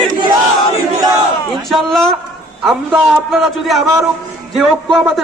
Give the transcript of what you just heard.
ইনশাল্লাহ আমরা আপনারা যদি আবারও যে ঐক্য আমাদের।